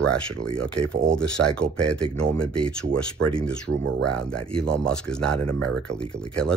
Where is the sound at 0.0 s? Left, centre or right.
Centre.